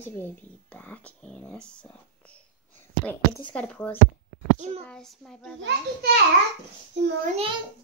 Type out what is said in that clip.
We'll be back in a sec. Wait, I just gotta pause it. So guys, my brother. Good morning.